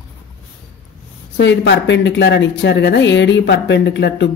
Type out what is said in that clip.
So ఇది perpendicular అని ఇచ్చారు కదా, AD perpendicular to.